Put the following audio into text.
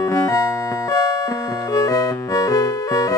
(no speech)